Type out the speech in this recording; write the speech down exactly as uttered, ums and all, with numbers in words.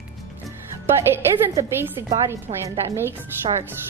But it isn't the basic body plan that makes sharks.